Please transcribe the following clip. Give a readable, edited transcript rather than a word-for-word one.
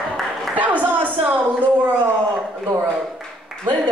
That was awesome, Linda.